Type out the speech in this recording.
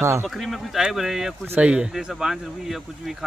बकरी में कुछ आए रहे या कुछ सही है, जैसा बांझ हुई या कुछ भी।